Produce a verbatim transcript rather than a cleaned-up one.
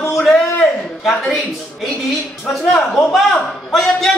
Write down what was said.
Habulin! Carter Reeves, A D, match na, bomba! Payat yan!